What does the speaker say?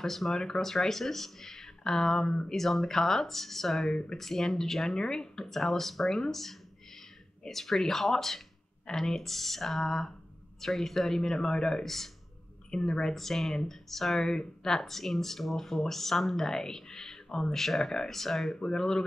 Motocross races is on the cards. So it's the end of January. It's Alice Springs. It's pretty hot, and it's 3 30-minute motos in the red sand. So that's in store for Sunday on the Sherco. So we've got a little